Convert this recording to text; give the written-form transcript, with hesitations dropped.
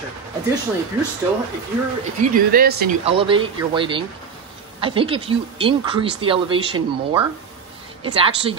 Additionally, if you do this and you elevate your white ink, I think if you increase the elevation more, it's actually